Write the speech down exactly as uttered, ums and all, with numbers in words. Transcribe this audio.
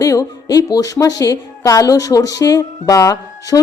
এই পৌষ মাসে কালো সর্ষে বা।